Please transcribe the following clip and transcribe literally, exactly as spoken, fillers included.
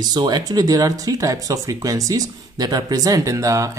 So actually there are three types of frequencies that are present in the